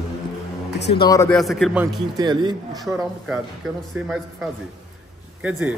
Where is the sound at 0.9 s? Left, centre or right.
Centre.